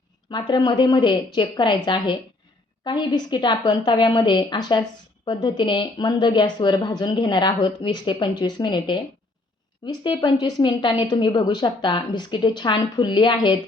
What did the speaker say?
मात्र मध्ये मध्ये चेक करायचं आहे. काही बिस्किटं आपण तव्यामध्ये अशाच पद्धतीने मंद गॅसवर भाजून घेणार आहोत 20 ते 25 मिनिटे. 20 ते 25 मिनिटांनी तुम्ही बघू शकता बिस्किटे छान फुलली आहेत.